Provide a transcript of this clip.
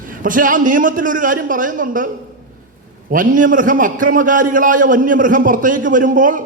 പക്ഷേ ആ നിയമത്തിൽ ഒരു കാര്യം പറയുന്നുണ്ട്. വന്യമൃഗം, അക്രമകാരികളായ വന്യമൃഗം പുറത്തേക്ക് വരുമ്പോൾ